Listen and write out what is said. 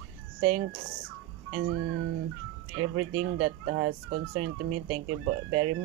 Thanks and everything that has concerned to me. Thank you very.